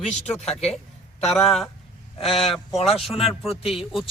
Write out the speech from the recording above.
নিবিষ্ট থাকে, তারা পড়াশোনার প্রতি।